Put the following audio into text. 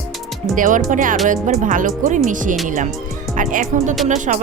দেওয়ার পরে আরও একবার ভালো করে মিশিয়ে নিলাম। আর এখন তো তোমরা সবাই